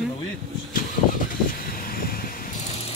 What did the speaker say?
Уедет.